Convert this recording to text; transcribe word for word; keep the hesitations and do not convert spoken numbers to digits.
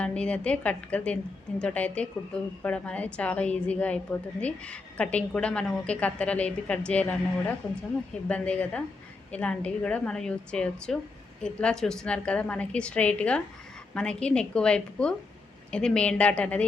ఇదైతే కట్ దీని దీంతో అయితే కుట్టు విప్పడం అనేది చాలా ఈజీగా అయిపోతుంది. కటింగ్ కూడా మనం ఓకే కత్తెర లేపి కట్ చేయాలన్నా కూడా కొంచెం ఇబ్బందే కదా. ఇలాంటివి కూడా మనం యూజ్ చేయొచ్చు. ఇట్లా చూస్తున్నారు కదా, మనకి స్ట్రైట్గా మనకి నెక్ వైపుకు ఇది మెయిన్ డాట్ అనేది.